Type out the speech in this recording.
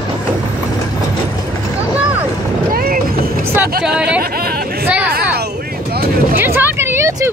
Hold on. What's up, Jordan? Say what's up. You're talking to YouTube.